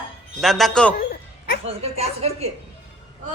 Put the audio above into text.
दात दाखव. असं कर की, असं कर की.